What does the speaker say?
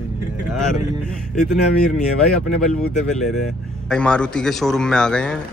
यार, इतने अमीर नहीं है भाई, अपने बलबूते पे ले रहे हैं। भाई मारुति के शोरूम में आ गए हैं।